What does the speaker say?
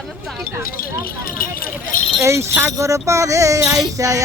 এই সাগর পারে আইসা।